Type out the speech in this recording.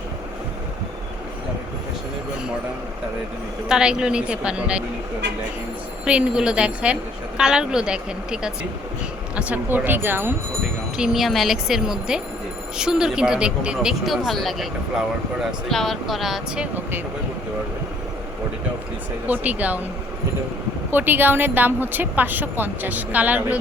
যারা একটু fashionable modern, তারা এটা নিতে পারবে। তারা এগুলো নিতে পারেন, right. Leggings. প্রিন্টগুলো দেখেন, কালারগুলো দেখেন, ঠিক আছে। আচ্ছা, কোটি গাউন, কোটি গাউন। প্রিমিয়াম অ্যালেক্সের মধ্যে। সুন্দর কিন্তু দেখতে, দেখতেও ভালো লাগে। একটা ফ্লাওয়ার করা আছে। ফ্লাওয়ার করা আছে, ওকে। সবাই পরতে পারবে। বডিটাও ফ্রি সাইজ। কোটি গাউন। এটা কোটি গাউনের দাম হচ্ছে 550। কালারগুলো।